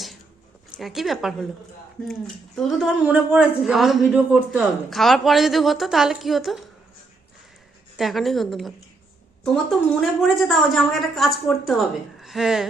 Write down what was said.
একই ব্যাপার হলো। তো তোমার মনে পড়েছে যে আমাকে ভিডিও করতে হবে। খাওয়ার পরে যদি হতো তাহলে কি হতো? তো এখনই হতো না। তোমার তো মনে পড়েছে তাও যে আমাকে একটা কাজ করতে হবে। হ্যাঁ।